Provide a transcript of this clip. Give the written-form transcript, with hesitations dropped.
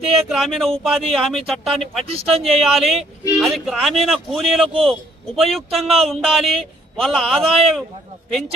జాతీయ గ్రామీణ ఉపాధి హామీ చట్టాన్ని పటిష్టం చేయాలి. అది గ్రామీణ కూలీలకు ఉపయుక్తంగా ఉండాలి. వాళ్ళ ఆదాయం పెంచే.